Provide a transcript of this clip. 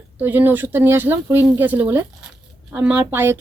তো ওই জন্য ওষুধটা নিয়ে আসলাম, ফড়িং গেছিলো বলে। আর মার পায়ে।